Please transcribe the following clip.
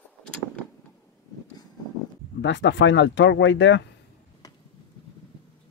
That's the final torque right there.